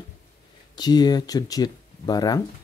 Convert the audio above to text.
ជាជនជាតិបារាំង។